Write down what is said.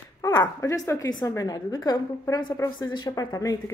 Olá, hoje eu estou aqui em São Bernardo do Campo para mostrar para vocês este apartamento que